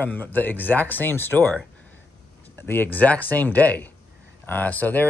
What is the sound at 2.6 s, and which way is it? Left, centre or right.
Speech, left.